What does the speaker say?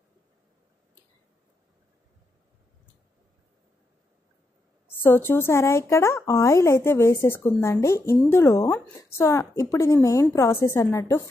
So చూసారా, ఇక్కడ oil అయితే వేసేసుకుందండి ఇందులో. సో ఇప్పుడు ఇది మెయిన్ ప్రాసెస్ అన్నట్టు.